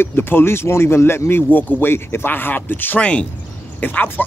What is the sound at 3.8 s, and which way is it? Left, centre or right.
Speech, left.